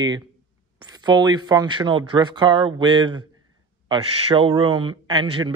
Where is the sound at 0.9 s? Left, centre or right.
Centre.